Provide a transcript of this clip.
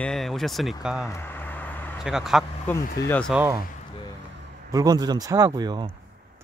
오셨으니까 제가 가끔 들려서 물건도 좀 사가고요.